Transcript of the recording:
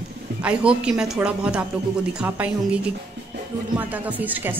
I hope कि मैं थोड़ा बहुत आप लोगों को दिखा पाई होंगी कि लूर्द माता का फीस्ट कैसे।